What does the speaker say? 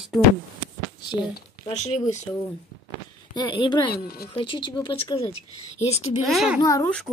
Дом. Все. Пошли быстро вон. Ибраим, хочу тебе подсказать. Если ты берешь одну оружку,